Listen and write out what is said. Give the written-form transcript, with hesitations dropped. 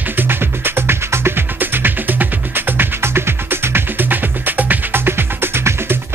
(no speech)